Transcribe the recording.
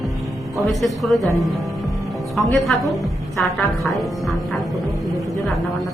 কবে শেষ করবো জানি না। সঙ্গে থাকুন, চাটা খাই, স্নান টান করবো, পুজো টুজো রান্না বান্না।